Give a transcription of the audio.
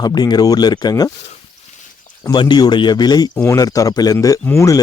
அப்படிங்கிற ஊரில் இருக்காங்க. வண்டியுடைய விலை ஓனர் தரப்பிலிருந்து 3.